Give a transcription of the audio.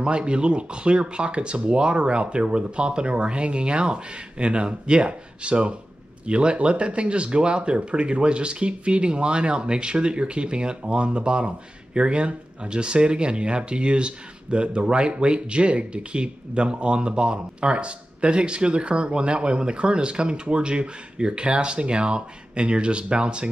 Might be little clear pockets of water out there where the pompano are hanging out. And yeah, so you let that thing just go out there pretty good ways. Just keep feeding line out. Make sure that you're keeping it on the bottom. Here again, I'll just say it again. You have to use the right weight jig to keep them on the bottom. All right, so that takes care of the current going that way. When the current is coming towards you, you're casting out and you're just bouncing.